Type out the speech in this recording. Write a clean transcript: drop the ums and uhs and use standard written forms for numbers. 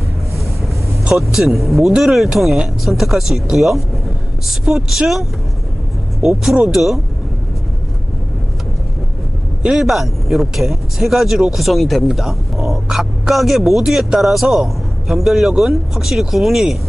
버튼 모드를 통해 선택할 수 있고요. 스포츠, 오프로드, 일반 이렇게 세 가지로 구성이 됩니다. 각각의 모드에 따라서 변별력은 확실히 구분이